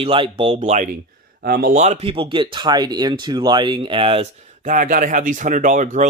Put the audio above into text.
Light bulb lighting. A lot of people get tied into lighting as, God, I got to have these $100 grow